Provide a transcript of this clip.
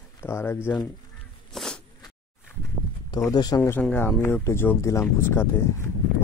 তো আরেকজন, তো ওদের সঙ্গে সঙ্গে আমিও একটু যোগ দিলাম ফুচকাতে।